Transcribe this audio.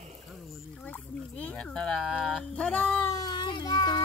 ทาดา ทาดา